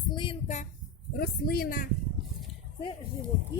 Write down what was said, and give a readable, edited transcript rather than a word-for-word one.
Рослина. Це живокіст.